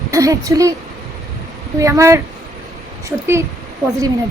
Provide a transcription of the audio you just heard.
Actually তুই আমার সত্যি পজিটিভ এনার্জি।